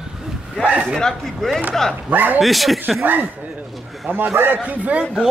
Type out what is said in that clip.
E aí, será que aguenta? Vixe. A madeira aqui envergou.